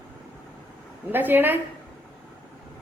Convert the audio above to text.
എന്താ ചെയ്യണേ?